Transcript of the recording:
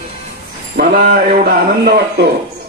मला एवढा आनंद वाटतो.